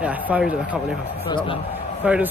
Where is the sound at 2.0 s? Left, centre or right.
Centre.